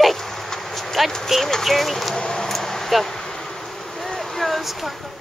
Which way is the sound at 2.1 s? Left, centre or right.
Centre.